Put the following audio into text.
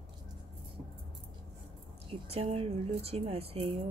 입장을 누르지 마세요.